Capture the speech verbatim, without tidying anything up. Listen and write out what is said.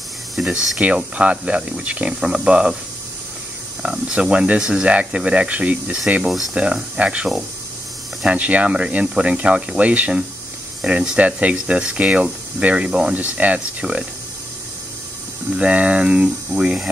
to the scaled pot value, which came from above. Um, so when this is active, it actually disables the actual potentiometer input and calculation. It instead takes the scaled variable and just adds to it. Then we